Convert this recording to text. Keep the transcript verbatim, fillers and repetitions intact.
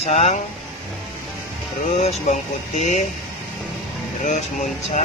Pisang, terus bawang putih, terus muncang.